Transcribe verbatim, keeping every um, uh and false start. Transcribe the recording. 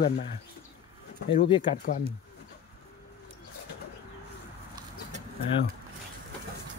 พื่อนมา ให้รู้พิกัดก่อน เอา